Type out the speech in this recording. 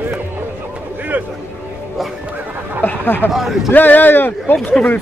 Yeah. Bob's coming in.